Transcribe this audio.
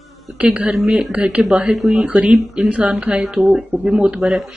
के घर में, घर के बाहर कोई गरीब इंसान खाए तो वो भी मोतबर है।